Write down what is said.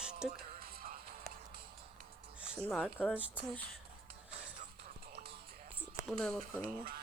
Açtık. Şimdi arkadaşlar, buna bakalım.